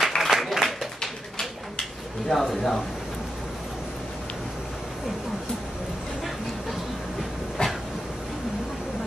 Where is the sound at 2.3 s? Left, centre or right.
Centre.